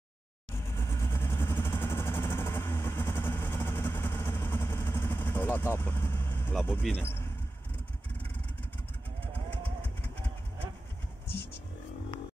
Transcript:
Au luat apă la bobine.